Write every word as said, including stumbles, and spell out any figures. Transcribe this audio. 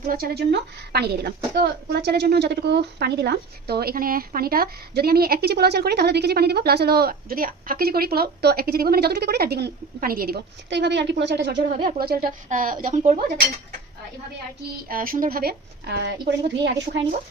পোলাও চালের জন্য পানি দিয়ে দিলাম। তো পোলাও চালের জন্য যতটুকু পানি দিলাম, তো এখানে পানিটা যদি আমি এক কেজি পোলাও চাল করি তাহলে দুই কেজি পানি দিব, প্লাস হলো যদি হাফ কেজি করি পোলাও তো এক কেজি দিব, মানে যতটুকু করি তার দ্বিগুণ পানি দিয়ে দিব। তো এইভাবে আর কি পোলাও চালটা ঝরঝরে হবে। আর পোলাও চালটা যখন করবো, যখন এভাবে আর কি সুন্দরভাবে ই করে নিবো, ধুয়ে আগে শুকায় নিবো।